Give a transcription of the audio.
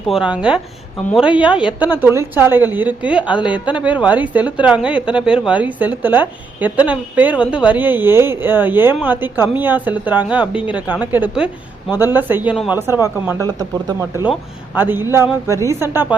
போகிறாங்க. முறையாக எத்தனை தொழிற்சாலைகள் இருக்குது, அதில் எத்தனை பேர் வரி செலுத்துகிறாங்க, எத்தனை பேர் வரி செலுத்தலை, எத்தனை பேர் வந்து வரியை ஏமாற்றி கம்மியாக செலுத்துகிறாங்க அப்படிங்கிற கணக்கெடுப்பு முதல்ல செய்யணும் வளசரவாக்கம் மண்டலத்தை பொறுத்த மட்டும். அது இல்லாமல் இப்போ ரீசெண்டாக.